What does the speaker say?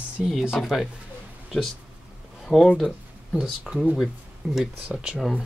See is if I just hold the screw with such a